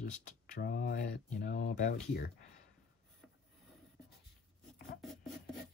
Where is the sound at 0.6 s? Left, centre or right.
Left.